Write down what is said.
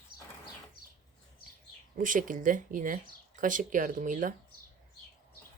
Bu şekilde yine kaşık yardımıyla.